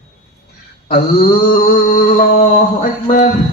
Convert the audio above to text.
Allahu Akbar.